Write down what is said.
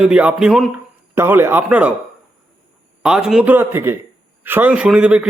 যদি আপনি হন, তাহলে আপনারাও আজ মধ্যরাত থেকে স্বয়ং শনিদেবের।